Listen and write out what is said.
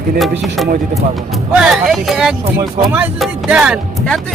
দিনের বেশি সময় দিতে পারবো না। ও, এই একদিন সময় কম। সময় যদি দেন এত।